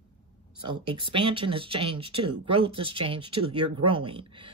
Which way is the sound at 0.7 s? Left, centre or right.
Centre.